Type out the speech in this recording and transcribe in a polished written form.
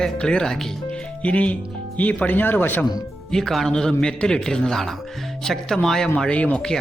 ക്ലിയറാക്കി. ഇനി ഈ പടിഞ്ഞാറ് വശം ഈ കാണുന്നത് മെറ്റലിട്ടിരുന്നതാണ്. ശക്തമായ മഴയുമൊക്കെ.